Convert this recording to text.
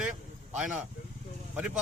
ఆయన పరిపాలన.